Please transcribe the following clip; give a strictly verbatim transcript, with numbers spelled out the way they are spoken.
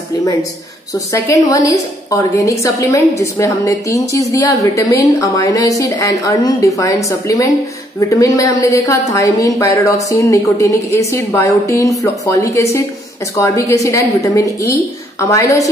Supplements. So second one is organic supplement, जिसमें हमने तीन चीज दिया, vitamin, amino acid and undefined supplement. Vitamin में हमने देखा thiamine, pyridoxine, nicotinic acid, biotin, folic acid, ascorbic acid and vitamin E. Amino acid.